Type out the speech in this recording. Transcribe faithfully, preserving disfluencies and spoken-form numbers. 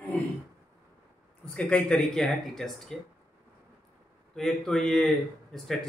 उसके कई तरीके हैं टी टेस्ट के। तो एक तो ये।